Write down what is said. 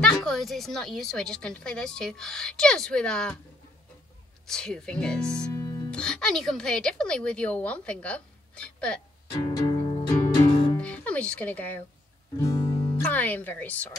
That chord is not used, so we're just going to play those two just with our two fingers. And you can play it differently with your one finger, but and we're just going to go, I'm very sorry.